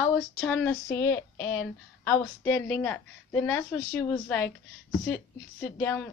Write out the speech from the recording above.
I was trying to see it and I was standing up. Then that's when she was like, sit down.